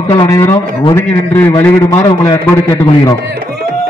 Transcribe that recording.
மக்கள் அனைவரும் ஒதுங்கி நின்று வழிவிடுமாறு உங்களை அன்போடு கேட்டுக்கொள்கிறோம்.